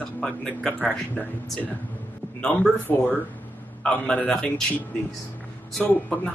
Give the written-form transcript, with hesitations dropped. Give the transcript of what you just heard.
Kapag nagka-crash diet sila. Number 4, ang malalaking cheat days. So, pag